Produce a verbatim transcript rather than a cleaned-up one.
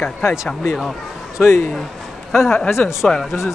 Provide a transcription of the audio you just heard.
感太强烈了，所以他还还是很帅啦，就是。